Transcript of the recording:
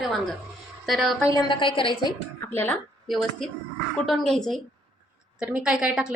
वांगं. तर पहिल्यांदा काय करायचं आहे आपल्याला, व्यवस्थित कुटून घ्यायचं आहे. तर मी काय काय टाकलं.